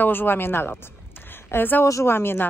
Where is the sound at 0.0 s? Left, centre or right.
Left.